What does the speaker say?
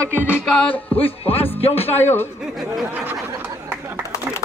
Aquele cara, o espaço que eu caio.